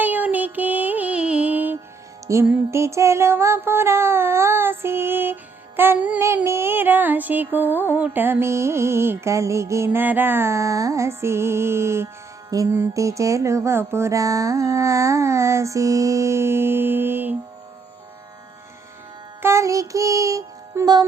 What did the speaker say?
ఉదయునికి ఇంతి చెలువపు రాశి కన్నె నీరాశి కూటమి కలిగిన రాశి ఇంతి చెలువపు రాశి. కలికి.